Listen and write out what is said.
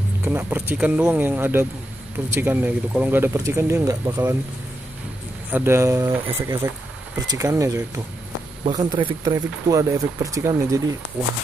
Kena percikan doang yang ada percikannya gitu. Kalau nggak ada percikan dia nggak bakalan ada efek-efek percikannya coy. Tuh bahkan traffic-traffic tuh ada efek percikannya. Jadi wah.